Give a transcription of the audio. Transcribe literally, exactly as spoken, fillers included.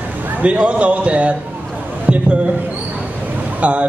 We all know that people are.